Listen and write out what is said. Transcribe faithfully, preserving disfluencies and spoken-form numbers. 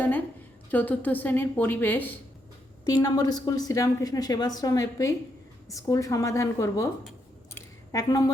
চতুর্থ শ্রেণীর পরিবেশ, তিন নম্বর school Sri Ramakrishna Sevashram AP school সমাধান করব। এক নম্বর।